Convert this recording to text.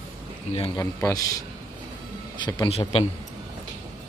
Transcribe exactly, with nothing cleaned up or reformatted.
Yang kon pas seven seven.